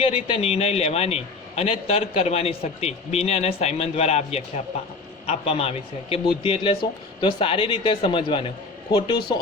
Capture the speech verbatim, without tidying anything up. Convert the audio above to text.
રીતે નિર્ણય લેવાની અને તર્ક કરવાની શક્તિ. બીને અને સાયમન દ્વારા આ વ્યાખ્યા આપવા આપવામાં આવી છે કે બુદ્ધિ એટલે શું? તો સારી રીતે સમજવાનું, ખોટું શું.